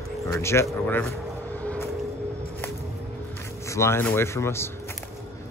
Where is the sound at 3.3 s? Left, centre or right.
Centre.